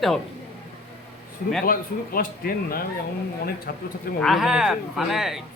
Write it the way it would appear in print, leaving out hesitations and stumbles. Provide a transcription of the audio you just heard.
হবে। শুধু ক্লাস 10 না, এমন অনেক ছাত্রছাত্রী হ্যাঁ, মানে।